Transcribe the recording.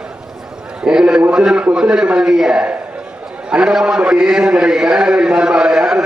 எங்களுக்கு ஒத்துழைப்பு நல்கிய அண்டமான்பட்டி ரேஷன் கடை கனகவேல் சார்பாக.